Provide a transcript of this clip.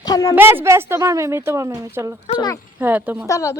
বেশ বেশ, তোমার মেমি, তোমার মেমি, চলো চলো। হ্যাঁ, তোমার।